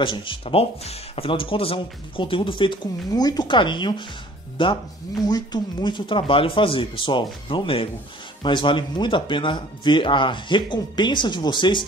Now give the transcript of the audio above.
Gente, tá bom? Afinal de contas, é um conteúdo feito com muito carinho, dá muito, muito trabalho fazer, pessoal, não nego. Mas vale muito a pena ver a recompensa de vocês.